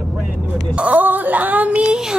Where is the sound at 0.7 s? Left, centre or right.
Right.